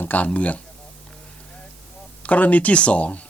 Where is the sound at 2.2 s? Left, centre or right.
Left.